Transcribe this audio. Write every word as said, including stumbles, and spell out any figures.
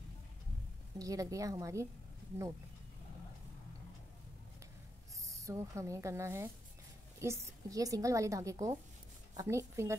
ये लग गया हमारी नोट। सो हमें करना है इस ये सिंगल वाले धागे को अपनी फिंगर।